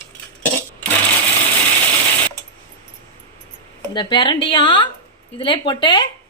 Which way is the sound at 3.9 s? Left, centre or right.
Centre.